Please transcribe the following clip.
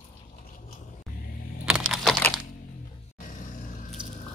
(no speech)